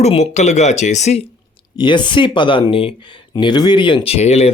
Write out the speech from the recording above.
ముక్కలుగా చేసి ఎస్సీ పదాన్ని నిర్వీర్యం చేయలేదా?